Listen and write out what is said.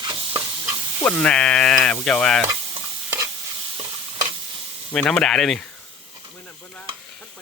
ปวดหนาพวกเจ้าว่า ไม่ธรรมดาเลยนี่ เมื่อนั้นเพิ่นว่า